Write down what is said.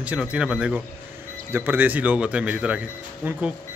Tension होती है ना बंदे को, जब परदेसी लोग होते हैं मेरी तरह के, उनको।